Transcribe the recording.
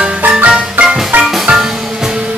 (no speech)